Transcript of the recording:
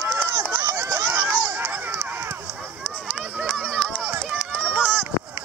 This is going to do on the minute. Come on.